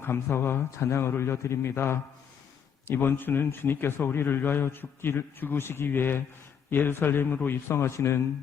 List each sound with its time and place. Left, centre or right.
0.0 s speech: left